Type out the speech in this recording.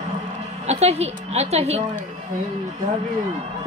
I thought he. It's only AEW.